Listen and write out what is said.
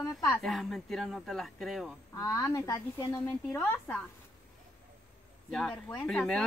Me pasa. Esas mentiras no te las creo. Ah, me estás diciendo mentirosa. Sin vergüenza. Primero.